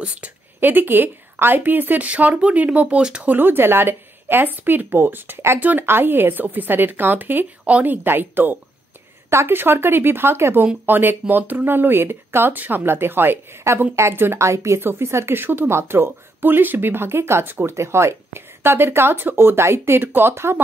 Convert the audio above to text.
এদিকে আইপিএস এর সর্বনিম্ন পোস্ট হল জেলার এসপির পোস্ট। একজন আইএএস অফিসারের কাঁধে অনেক দায়িত্ব। তাকে সরকারি বিভাগ এবং অনেক মন্ত্রণালয়ের কাজ সামলাতে হয় এবং একজন আইপিএস অফিসারকে শুধুমাত্র পুলিশ বিভাগে কাজ করতে হয়। তাদের কাজ ও দায়িত্বের কথা।